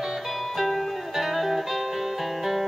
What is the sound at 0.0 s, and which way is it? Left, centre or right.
Music, centre.